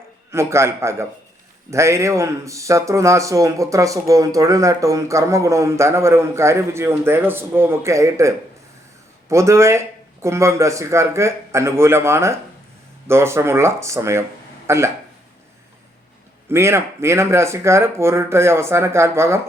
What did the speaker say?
മുക്കാൽ ഭാഗം. ധൈര്യവും ശത്രുനാശവും പുത്രസുഖവും തൊഴിൽ നേട്ടവും കർമ്മഗുണവും ധനപരവും കാര്യവിജയവും ദേഹസുഖവും ഒക്കെ ആയിട്ട് പൊതുവെ കുംഭം രാശിക്കാർക്ക് അനുകൂലമാണ്. ദോഷമുള്ള സമയം അല്ല. മീനം രാശിക്കാർ പൂരുരുട്ടാതി അവസാന കാൽഭാഗം.